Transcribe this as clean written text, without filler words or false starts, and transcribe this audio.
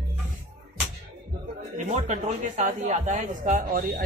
Remote control के साथ ये आता है जिसका, और।